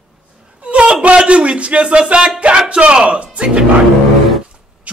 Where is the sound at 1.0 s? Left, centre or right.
Right.